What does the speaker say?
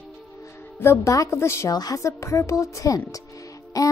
The back of the shell has a purple tint.